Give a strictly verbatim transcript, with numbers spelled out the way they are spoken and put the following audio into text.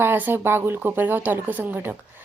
बाळासाहेब बागुल, कोपरगाव तालुका संघटक.